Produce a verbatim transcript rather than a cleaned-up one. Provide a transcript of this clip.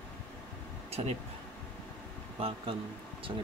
Turnip, Balkan turnip.